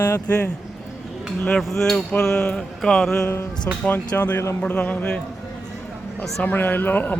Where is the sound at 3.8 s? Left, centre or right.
Left.